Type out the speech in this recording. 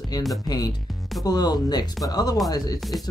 In the paint, a couple little nicks, but otherwise it's